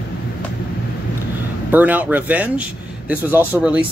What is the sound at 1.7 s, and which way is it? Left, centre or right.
Speech, centre.